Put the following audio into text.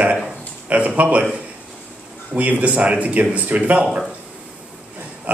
That as a public, we have decided to give this to a developer.